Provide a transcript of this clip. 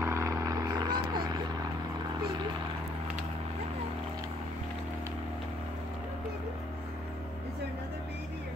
Come on, baby. Come on, baby. Come on. Come on, baby. Is there another baby or